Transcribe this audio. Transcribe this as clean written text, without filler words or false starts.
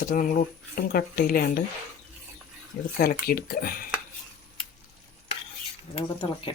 എന്നിട്ട് നമ്മൾ ഒട്ടും കട്ടിയില്ലാണ്ട് ഇത് കലക്കിയെടുക്കുക. അതവിടെ തിളക്കട്ടെ.